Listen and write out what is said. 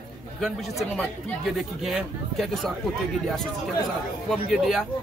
Grann Brijit se manman tout gede ki genyen, kèlkeswa kote gede a soti, kèlkeswa fòm gede a.